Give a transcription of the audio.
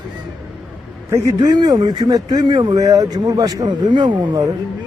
Peki duymuyor mu? Hükümet duymuyor mu veya Cumhurbaşkanı duymuyor mu bunları?